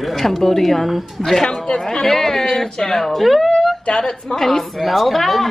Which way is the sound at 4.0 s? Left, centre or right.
Centre.